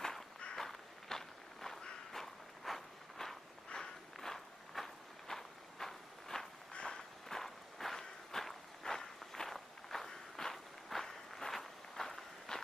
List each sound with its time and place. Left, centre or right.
0.6 s a sound: centre
2.1 s walk: centre
6.7 s walk: left
7.2 s walk: centre